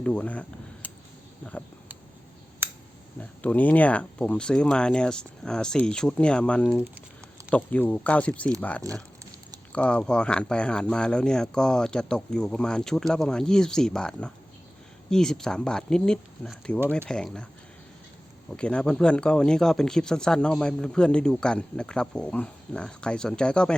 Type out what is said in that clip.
ดูนะฮะ นะครับ นะตัวนี้เนี่ยผมซื้อมาเนี่ย4ชุดเนี่ยมัน ตกอยู่ 94 บาทนะ ก็พอหารไปหารมาแล้วเนี่ยก็จะตกอยู่ประมาณชุดละประมาณ 24 บาทเนาะ23 บาทนิดๆนะถือว่าไม่แพงนะ โอเคนะเพื่อนๆก็วันนี้ก็เป็นคลิปสั้นๆเนาะมาให้เพื่อนๆได้ดูกันนะครับผมนะใครสนใจก็ไป